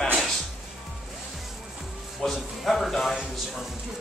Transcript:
Wasn't from Pepperdine, it was from